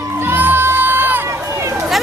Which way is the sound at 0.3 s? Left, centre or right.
Right.